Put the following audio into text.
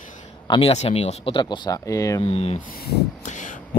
Amigas y amigos, otra cosa.